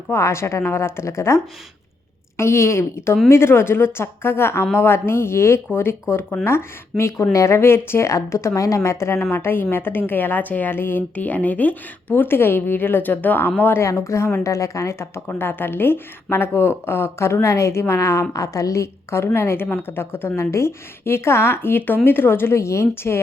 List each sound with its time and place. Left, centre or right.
0.1 s a woman's voice: left
2.4 s a woman's voice: left
11.1 s speech: left
12.1 s a woman's voice: left
13.8 s a woman's voice: left